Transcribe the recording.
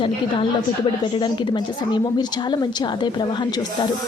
దానిలో పెట్టుబడి పెట్టడానికి ఇది మంచి సమయము. మీరు చాలా మంచి ఆదాయ ప్రవాహాన్ని చూస్తారు.